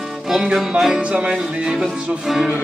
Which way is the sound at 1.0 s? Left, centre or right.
Centre.